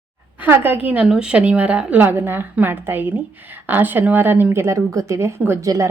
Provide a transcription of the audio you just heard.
ಹಾಗಾಗಿ ನಾನು ಶನಿವಾರ ಲಾಗನ್ನ ಮಾಡ್ತಾಯಿದ್ದೀನಿ. ಆ ಶನಿವಾರ ನಿಮಗೆಲ್ಲರಿಗೂ ಗೊತ್ತಿದೆ, ಗೊಜ್ಜೆಲ್ಲ.